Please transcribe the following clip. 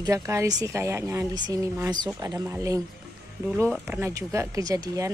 3 kali sih kayaknya di sini masuk ada maling. Dulu pernah juga kejadian.